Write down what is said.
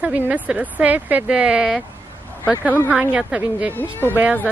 Ata binme sırası Efe'de. Bakalım hangi ata binecekmiş? Bu beyaz.